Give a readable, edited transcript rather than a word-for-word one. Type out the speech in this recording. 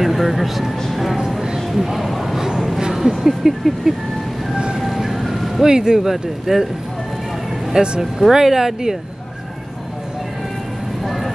Hamburgers. What do you think about that? That's a great idea.